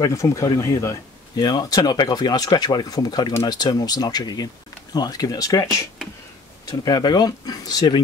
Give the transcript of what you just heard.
Conformal coating on here though. Yeah, I'll turn it back off again. I'll scratch away the conformal coating on those terminals and I'll check it again. Alright, giving it a scratch. Turn the power back on. See if we can